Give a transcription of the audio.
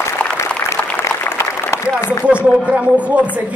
Я за кожного окремого хлопця, який